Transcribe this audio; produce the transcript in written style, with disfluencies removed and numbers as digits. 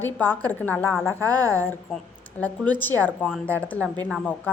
பார்க்கறக்கு நல்லா அழகாக இருக்கும், நல்லா குளிர்ச்சியாக இருக்கும். அந்த இடத்துல போய் நாம்.